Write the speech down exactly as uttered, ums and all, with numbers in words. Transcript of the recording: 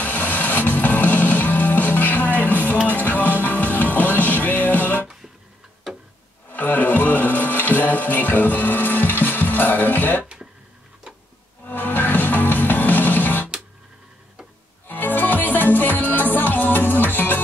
Kein Fortkommen ohne schwere. But it wouldn't let me go. I got kept. Boys up in my zone.